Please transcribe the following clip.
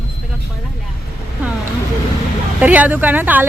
मस्त गप्पा झाल्या. हां, तर ह्या दुकानात आले.